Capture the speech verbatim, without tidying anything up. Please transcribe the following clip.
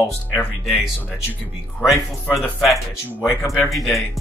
Most every day so that you can be grateful for the fact that you wake up every day.